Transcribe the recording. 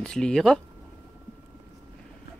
Ins Leere.